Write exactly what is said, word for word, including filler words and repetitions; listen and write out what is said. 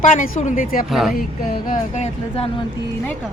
पाण्यात सोडून द्यायचे आपल्याला ही ग- ग- गळ्यातलं जानवण ती नाही का.